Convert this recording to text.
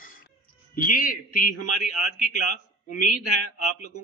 ये थी हमारी आज की क्लास। उम्मीद है आप लोगों।